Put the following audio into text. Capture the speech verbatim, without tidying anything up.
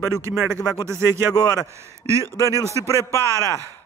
Pariu, que merda que vai acontecer aqui agora. E Danilo se prepara.